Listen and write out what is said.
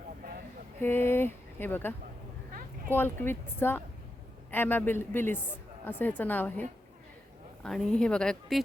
हे हे बघा, कॉल्क्विचा ॲमॅबिलिस असं ह्याचं नाव आहे. आणि हे बघा, अगदी.